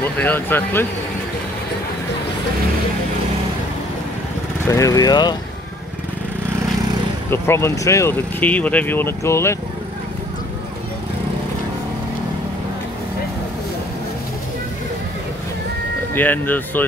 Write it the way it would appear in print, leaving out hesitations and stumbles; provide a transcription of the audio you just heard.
What they are exactly. So here we are, the promontory or the quay, whatever you want to call it. At the end of Soi.